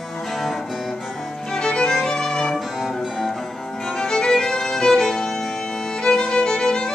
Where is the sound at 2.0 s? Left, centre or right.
Centre.